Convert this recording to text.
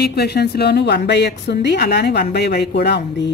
Equations loan 1 by X ఉంది, అలానే 1 by why కూడా ఉంది.